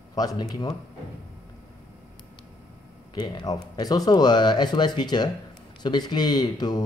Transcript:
Fast blinking mode. Okay, and off. There's also a SOS feature. So basically, to